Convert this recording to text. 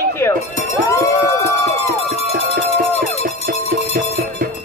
Thank you.